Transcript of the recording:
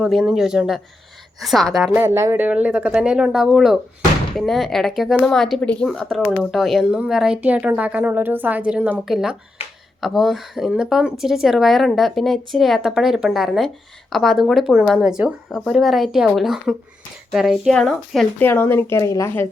ശ്രുതിയെന്നും ചോദിച്ചോണ്ട്. സാധാരണ എല്ലാ വീടുകളിലും ഇതൊക്കെ തന്നെയല്ലേ ഉണ്ടാവുള്ളൂ. പിന്നെ ഇടയ്ക്കൊക്കെ ഒന്ന് മാറ്റി പിടിക്കും, അത്രേ ഉള്ളൂ കേട്ടോ. എന്നും വെറൈറ്റി ആയിട്ട് ഉണ്ടാക്കാനുള്ളൊരു സാഹചര്യം നമുക്കില്ല. അപ്പോൾ ഇന്നിപ്പം ഇച്ചിരി ചെറുപയറുണ്ട്, പിന്നെ ഇച്ചിരി ഏത്തപ്പഴം ഇരിപ്പുണ്ടായിരുന്നേ. അപ്പോൾ അതും കൂടി പുഴുങ്ങാന്ന് വെച്ചു. അപ്പോൾ ഒരു വെറൈറ്റി ആവുമല്ലോ. വെറൈറ്റി ആണോ ഹെൽത്തി ആണോ എന്ന് എനിക്കറിയില്ല.